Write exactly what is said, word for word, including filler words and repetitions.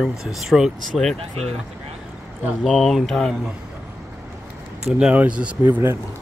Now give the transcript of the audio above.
With his throat slit for a long time. And now he's just moving it.